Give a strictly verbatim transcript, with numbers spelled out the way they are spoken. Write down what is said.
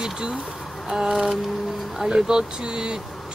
You do? Um, are you able to?